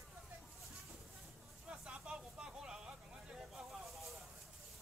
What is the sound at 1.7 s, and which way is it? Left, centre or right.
Vehicle, centre.